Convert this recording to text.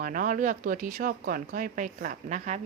เนาะเลือกตัวที่ชอบก่อนค่อยไปกลับนะคะ